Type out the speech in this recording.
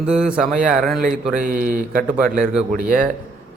இந்து சமய அறநிலைத்துறை கட்டுப்பாட்டில் இருக்கக்கூடிய.